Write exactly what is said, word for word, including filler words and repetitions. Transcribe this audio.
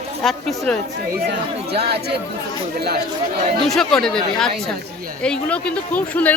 এক পিস রয়েছে। এই যে আপনি যা আছে দুশো করবে লাস্ট। দুশো করে দেবে। আচ্ছা, এইগুলো কিন্তু খুব সুন্দর।